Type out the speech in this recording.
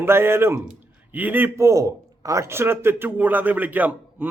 എന്തായാലും ഇനിയിപ്പോ അക്ഷരത്തെറ്റുകൂടാതെ വിളിക്കാം.